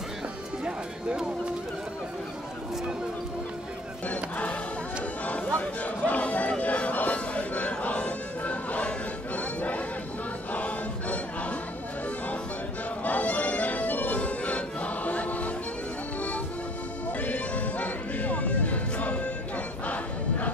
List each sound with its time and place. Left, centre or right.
0.7 s music: right
4.1 s music: left
5.2 s a sound: left
10.5 s music: left
13.0 s music: left